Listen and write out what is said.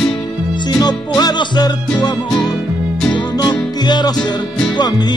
Si no puedo ser tu amor, yo no quiero ser tu amigo.